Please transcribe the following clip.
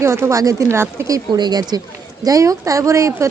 অথবা আগের দিন রাত থেকেই পড়ে গেছে। যাই হোক, তারপরে।